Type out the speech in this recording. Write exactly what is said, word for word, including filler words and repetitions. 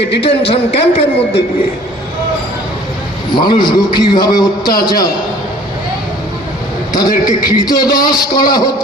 Detention ক্যাম্পের মধ্যে দিয়ে মানুষগুলো কিভাবে অত্যাচার, তাদেরকে কৃতদাস করা হচ্ছে।